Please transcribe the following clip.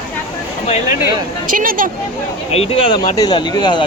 చిన్నదా. ఇటు కాదమ్మా, అటు ఇటు కాదు.